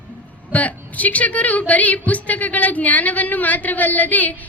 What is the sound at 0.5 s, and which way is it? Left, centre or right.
A woman's voice, left.